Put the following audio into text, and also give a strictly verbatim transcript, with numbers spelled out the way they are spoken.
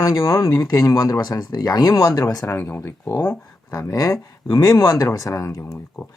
경우는 limit n이 무한대로 발산했을 때 양의 무한대로 발산하는 경우도 있고, 그 다음에 음의 무한대로 발산하는 경우도 있고.